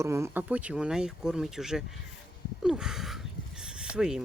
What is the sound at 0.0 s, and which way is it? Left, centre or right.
Speech, centre.